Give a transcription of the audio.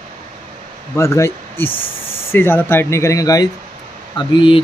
बस गाइस इससे ज़्यादा टाइट नहीं करेंगे गाइस। अभी ये।